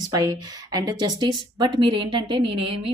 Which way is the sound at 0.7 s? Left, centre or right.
Centre.